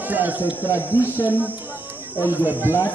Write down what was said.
As a tradition and your blood.